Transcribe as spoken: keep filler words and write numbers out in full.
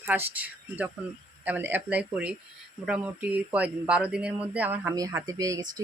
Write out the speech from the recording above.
First যখন মানে apply করি, মোটামুটি কয়দিন, বারো দিনের মধ্যে আমার আমি হাতে পেয়ে গেছি।